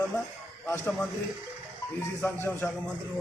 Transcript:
రాష్ట్ర మంత్రి, బీసీ సంక్షేమ శాఖ మంత్రి.